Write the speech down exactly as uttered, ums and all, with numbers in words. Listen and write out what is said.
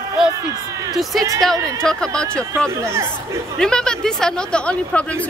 Office to sit down and talk about your problems. Remember, these are not the only problems.